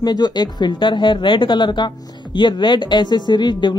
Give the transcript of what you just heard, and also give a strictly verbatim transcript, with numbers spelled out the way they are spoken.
में जो एक फिल्टर है रेड कलर का, ये रेड एसेसरीज।